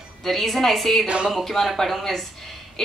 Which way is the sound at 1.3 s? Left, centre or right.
Centre.